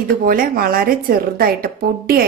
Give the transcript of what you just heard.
ഇതുപോലെ വളരെ ചെറുതായിട്ട് പൊടിയായി.